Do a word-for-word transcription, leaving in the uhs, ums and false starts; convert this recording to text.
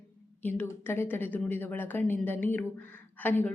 ಎಂದು ತಡೆ ತಡೆದು ನುಡಿದವಳ ಕಣ್ಣಿಂದ ನೀರು ಹನಿಗಳು.